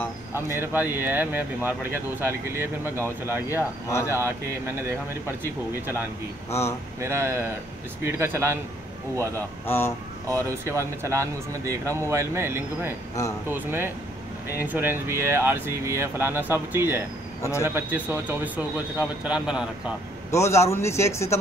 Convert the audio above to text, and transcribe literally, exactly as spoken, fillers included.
अब मेरे पास ये है, मैं बीमार पड़ गया दो साल के लिए, फिर मैं गांव चला गया। वहाँ से आके मैंने देखा मेरी पर्ची खो गई चालान की। हाँ। मेरा स्पीड का चालान हुआ था। हाँ। और उसके बाद मैं चालान उसमें देख रहा हूँ मोबाइल में लिंक में, हाँ। तो उसमें इंश्योरेंस भी है, आरसी भी है, फलाना सब चीज़ है। उन्होंने पच्चीस सौ चौबीस सौ का चालान बना रखा। दो हज़ार उन्नीस एक सितंबर।